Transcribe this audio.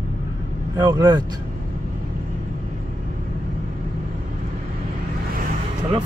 Evo gledajte. Telefon.